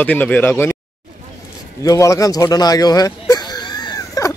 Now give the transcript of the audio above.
तीन बेरा को नहीं यो वालकन छोड़ना आ गयो है।